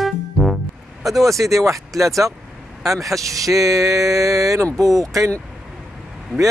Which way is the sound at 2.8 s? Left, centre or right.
Right.